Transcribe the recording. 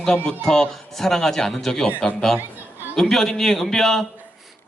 순간부터 사랑하지 않은 적이 없단다. 은비 어딨니? 은비야.